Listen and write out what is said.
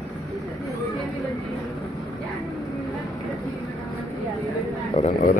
Orang-orang.